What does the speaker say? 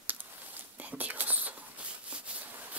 Ne diyorsun?